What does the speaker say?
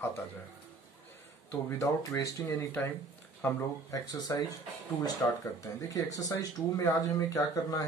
आता जाए। तो without wasting any time हम लोग एक्सरसाइज 2 स्टार्ट करते हैं। देखिए, एक्सरसाइज 2 में आज हमें क्या करना है।